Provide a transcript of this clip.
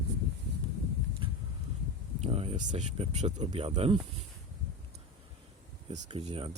No, jesteśmy przed obiadem. Jest godzina